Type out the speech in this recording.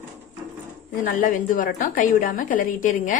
இது நல்லா வெந்து வரட்டும். கை விடாம கிளறிட்டே இருங்க.